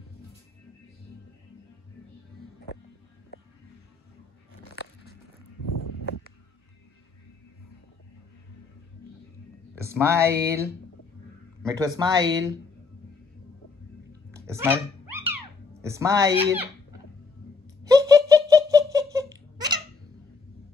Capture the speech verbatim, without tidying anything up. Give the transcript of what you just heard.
Smile Mithu, smile smile smile.